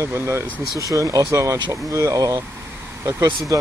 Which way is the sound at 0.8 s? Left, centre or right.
Right.